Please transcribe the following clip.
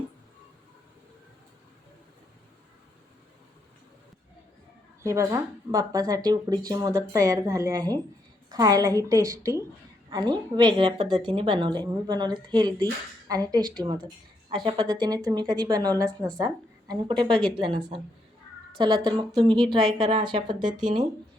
हे बघा, बाप्पासाठी उकडीचे मोदक तयार झाले आहे. खायलाही टेस्टी आणि वेगळ्या पद्धतीने बनवले. मी बनवले हेल्दी आणि टेस्टी मोदक. अशा पद्धतीने तुम्ही कधी बनवलाच नसाल आणि कुठे बघितलं नसाल. चला तर मग तुम्हीही ट्राय करा अशा पद्धतीने.